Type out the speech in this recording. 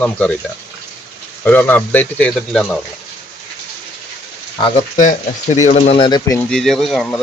നമുക്കറിയില്ല. അവർ പറഞ്ഞ അപ്ഡേറ്റ് ചെയ്തിട്ടില്ല എന്നാണ് പറഞ്ഞത്. അകത്തെ സ്ഥിതികളെന്ന് പറഞ്ഞാൽ ഇപ്പം ഇൻറ്റീരിയർ കാണുന്നത്.